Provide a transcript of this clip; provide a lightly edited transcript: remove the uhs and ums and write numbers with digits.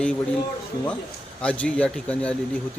आई वडील किंवा आजी या ठिकाणी आलेली होती.